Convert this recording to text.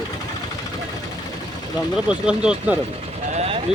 అందరూ బస్సు కోసం చూస్తున్నారు.